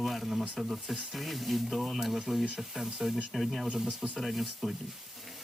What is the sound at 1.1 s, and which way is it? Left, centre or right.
Speech, centre.